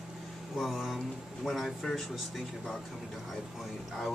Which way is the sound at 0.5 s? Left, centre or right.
Centre.